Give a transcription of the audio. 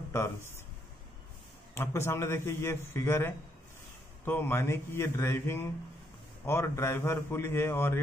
Turns. आपके सामने देखिए ये फिगर है, तो माने कि ये ड्राइविंग और ड्राइवर पुली है और।